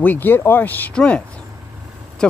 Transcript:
We get our strength to